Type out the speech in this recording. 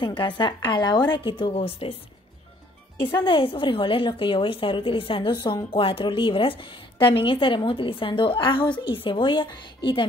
En casa a la hora que tú gustes. Y son de esos frijoles los que yo voy a estar utilizando, son 4 libras. También estaremos utilizando ajos y cebolla y también